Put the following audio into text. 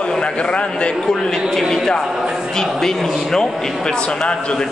Una grande collettività di Benino, il personaggio del